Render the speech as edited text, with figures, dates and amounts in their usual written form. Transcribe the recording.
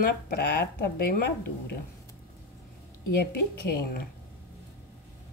Prata bem madura. E é pequena.